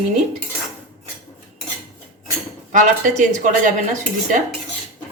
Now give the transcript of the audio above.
Minute. কালারটা change করা যাবে না সুজিটা।